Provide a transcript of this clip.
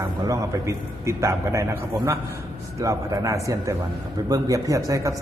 ามก็ลองเอาไปติดตามกันได้นะครับผมเนาะ ลาวพัฒนาเซียนไต้หวัน เอาไปเบิ่งเปรียบเทียบใส่กับ